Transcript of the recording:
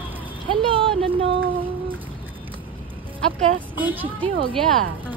Hello Nanno, आपका school छुट्टी हो गया?